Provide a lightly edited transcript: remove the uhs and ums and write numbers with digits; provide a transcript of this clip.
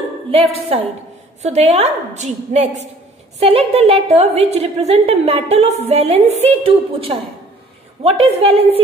Left side. So they are G. Next, select the letter which represent a metal of valency 2 पूछा है. What is valency?